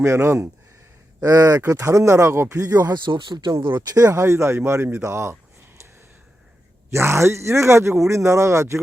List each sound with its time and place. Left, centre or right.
0.0 s speech: right
1.2 s speech: right
2.6 s speech: right
3.8 s speech: right
6.9 s speech: right